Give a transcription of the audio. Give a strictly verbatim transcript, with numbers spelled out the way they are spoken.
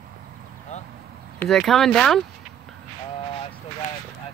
Huh? Is it coming down? Uh, I still got it. I